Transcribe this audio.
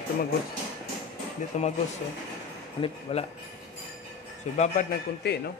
Tumagos. Hindi tumagos. So. Wala. So, ibabad ng kunti, no?